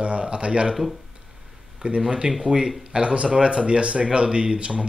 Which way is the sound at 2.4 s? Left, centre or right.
Right.